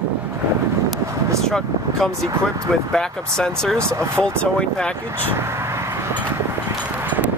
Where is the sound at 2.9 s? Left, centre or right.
Centre.